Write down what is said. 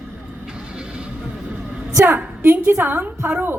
자, 인기상 바로.